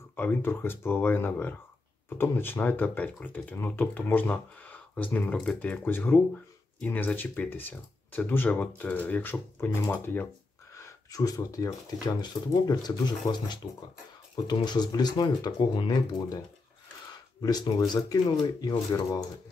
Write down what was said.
А він трохи спливає наверх. Потім починаєте опять крутити. Ну, тобто можна з ним робити якусь гру і не зачепитися. Це дуже, от, якщо понімати, як чувствувати, як ти тягнеш тут воблер, це дуже класна штука. Тому що з блісною такого не буде. Блісну ви закинули і обірвали.